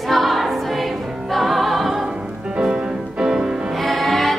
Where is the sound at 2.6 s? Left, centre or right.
Right.